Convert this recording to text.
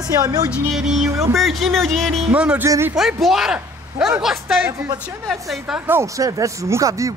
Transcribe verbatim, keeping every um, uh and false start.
Assim, ó, meu dinheirinho, eu perdi meu dinheirinho. Mano, meu dinheirinho foi embora. Eu não gostei. É culpa do Chevette isso aí, tá? Não, Chevette, eu nunca vi.